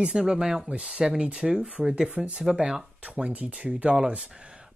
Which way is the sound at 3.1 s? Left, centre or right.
Right.